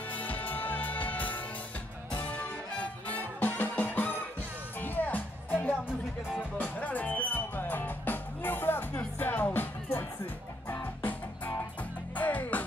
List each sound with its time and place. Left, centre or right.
0.1 s music: left